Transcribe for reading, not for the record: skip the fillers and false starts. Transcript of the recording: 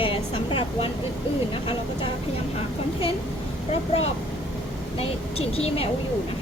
สำหรับวันอื่นๆนะคะ เราก็จะพยายามหาคอนเทนต์รอบๆในถิ่นที่แม่อูอยู่นะคะ